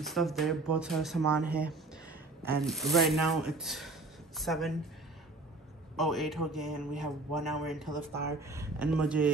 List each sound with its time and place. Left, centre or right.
0.0 s a man's voice: centre
5.9 s a man's voice: centre